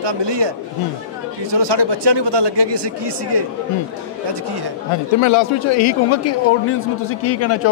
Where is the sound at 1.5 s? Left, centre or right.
Right.